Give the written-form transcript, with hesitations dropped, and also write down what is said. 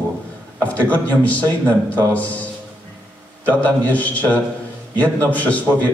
A w tygodniu misyjnym to dodam jeszcze jedno przysłowie.